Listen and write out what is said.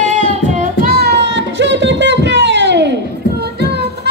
Junto com quem?